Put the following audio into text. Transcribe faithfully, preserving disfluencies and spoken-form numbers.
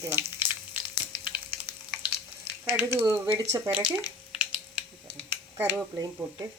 கடுகு வெடித்த பிறகு கருவேப்பிலையும் போட்டு.